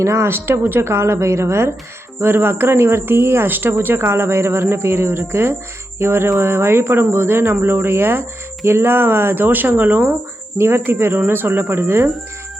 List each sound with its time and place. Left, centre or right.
0.0 s speech: right